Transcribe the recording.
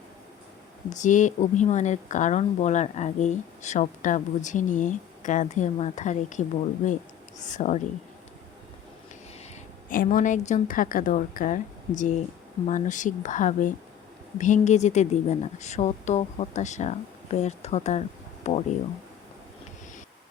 যে অভিমানের কারণ বলার আগেই সবটা বুঝে নিয়ে কাঁধে মাথা রেখে বলবে, সরি। এমন একজন থাকা দরকার যে মানসিকভাবে ভেঙে যেতে দিবে না শত হতাশা ব্যর্থতার পরেও।